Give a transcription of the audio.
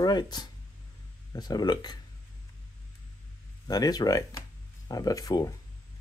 Right, let's have a look. That is right, Abbatt 4.